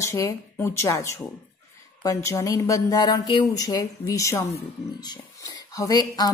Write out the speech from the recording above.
છે? ઊંચા છોડ. પણ જનીન બંધારણ કેવું છે? વિષમયુગ્મી છે. હવે.